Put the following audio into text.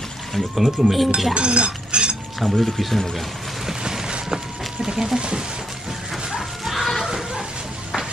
Banyak banget loh. Insya Allah. Sambalnya dipisah loh kan.